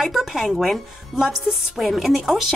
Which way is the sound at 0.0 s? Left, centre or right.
Centre.